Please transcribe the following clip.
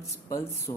Pulse.